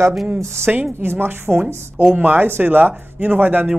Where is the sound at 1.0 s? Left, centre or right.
Right.